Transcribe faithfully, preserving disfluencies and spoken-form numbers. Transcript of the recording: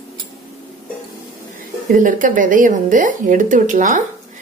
இதில் இருக்க விதையை வந்து எடுத்து விட்டலாம்.